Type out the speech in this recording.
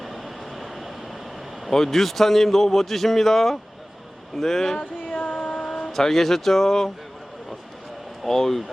뉴스타님 너무 멋지십니다. 네. 안녕하세요. 잘 계셨죠?